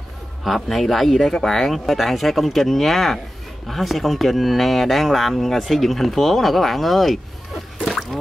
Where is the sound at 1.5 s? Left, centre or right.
Centre.